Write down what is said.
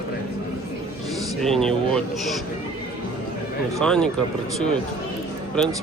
Синій Watch. Механіка працює. В принципі,